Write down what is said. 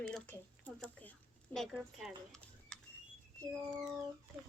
이렇게. 어떡해요? 네, 그렇게 하래요. 이렇게.